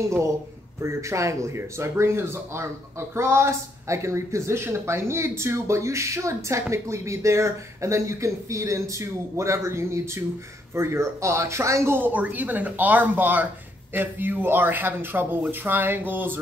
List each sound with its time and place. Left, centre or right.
0.0 s a man's voice: right